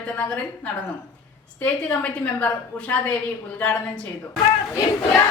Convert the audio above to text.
നഗറിൽ നടന്നു. State committee member Ushadevi ഉദ്ഘാടനം ചെയ്തു.